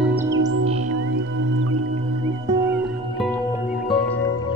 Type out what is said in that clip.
(no speech)